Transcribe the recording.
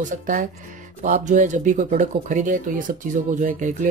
हो सकता है। तो आप जो है जब भी कोई प्रोडक्ट को खरीदे तो ये सब चीज़ों को जो है कैलकुलेट।